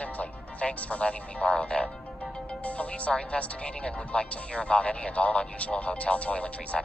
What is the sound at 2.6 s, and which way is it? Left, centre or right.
Speech, left.